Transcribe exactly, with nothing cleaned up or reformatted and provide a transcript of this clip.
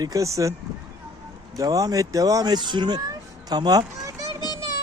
Harikasın. Devam et, devam et sürme. Tamam. Durdur beni.